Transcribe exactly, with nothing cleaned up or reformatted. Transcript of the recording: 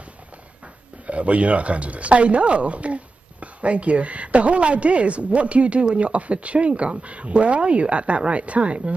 Uh, but you know I can't do this. I know. Okay. Thank you. The whole idea is, what do you do when you're offered chewing gum? Mm. Where are you at that right time?